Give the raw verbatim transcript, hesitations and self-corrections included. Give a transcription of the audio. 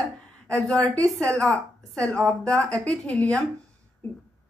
Absorptive cell, uh, cell of the epithelium.